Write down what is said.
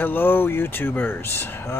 Hello, YouTubers.